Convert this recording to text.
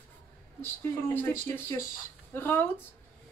Groen met stipjes. Rood.